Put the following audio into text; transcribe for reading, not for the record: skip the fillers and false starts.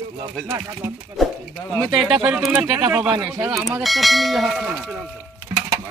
তুমি তো এটা করে তোমরা টাকা পাবা না, আমাদের তো তুমি ইয়ে হচ্ছে না।